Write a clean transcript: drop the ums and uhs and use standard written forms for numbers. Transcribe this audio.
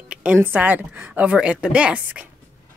Inside of her at the desk.